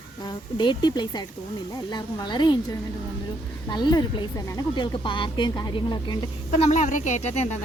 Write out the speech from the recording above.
ഡേട്ടി place ആയിട്ട് തോന്നുന്നില്ല. എല്ലാവർക്കും വളരെ എൻജോയ്മെൻറ്റ് തോന്നുന്നൊരു നല്ലൊരു പ്ലേസ് തന്നെയാണ്. കുട്ടികൾക്ക് പാർക്കും കാര്യങ്ങളൊക്കെ ഉണ്ട്. ഇപ്പം നമ്മളെ അവരെ കയറ്റാത്ത എന്താണെന്ന്